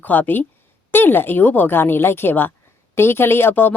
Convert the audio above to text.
ခွာပြီးတင့်လက်အယိုးပေါ်ကနေလိုက်ခဲ့ပါ။ဒီကလေးအပေါ်။